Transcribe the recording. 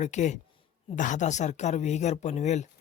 Phadke, 10-10 Sarkar, Vihigar, Panvel.